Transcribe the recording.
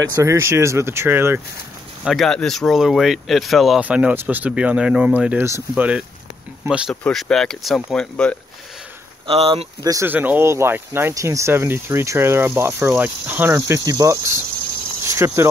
So here she is with the trailer. I got this Rollerweight. It fell off. I know it's supposed to be on there. Normally it is, but it must have pushed back at some point. But this is an old, like, 1973 trailer I bought for like 150 bucks. Stripped it